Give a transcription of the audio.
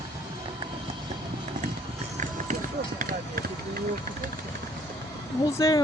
Музей.